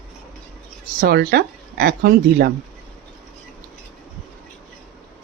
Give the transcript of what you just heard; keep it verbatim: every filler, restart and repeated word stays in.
সল্টটা এখন দিলাম।